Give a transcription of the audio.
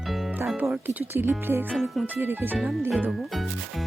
তারপর কিছু chilli flakes আমি কুচিয়ে রেখেছিলাম, দিয়ে দেবো।